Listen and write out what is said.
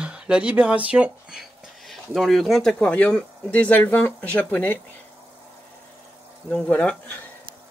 La libération dans le grand aquarium des alevins japonais. Donc voilà.